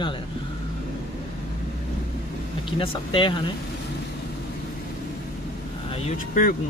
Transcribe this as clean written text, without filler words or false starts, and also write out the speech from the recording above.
Galera? Aqui nessa terra, né? Aí eu te pergunto.